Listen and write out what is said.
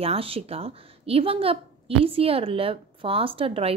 யாஷிகா. இவங்க ஈசிஆரில் ஃபாஸ்ட்டாக டிரைவ்.